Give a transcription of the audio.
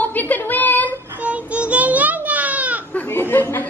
Hope you could win.